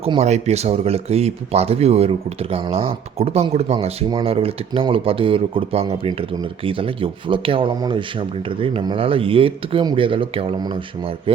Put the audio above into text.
Kumar IPS அவர்களுக்கு இப்போ பதவி உயர்வு கொடுத்துருக்காங்களாம். கொடுப்பாங்க, சீமான் அவர்களை திட்டினா உங்களுக்கு பதவி உயர்வு கொடுப்பாங்க அப்படின்றது ஒன்று இருக்குது. இதெல்லாம் எவ்வளோ கேவலமான விஷயம் அப்படின்றது நம்மளால் ஏற்றுக்கவே முடியாத அளவுக்கு கேவலமான விஷயமா இருக்குது.